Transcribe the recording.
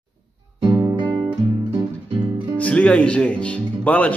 Se liga aí, gente. Bala de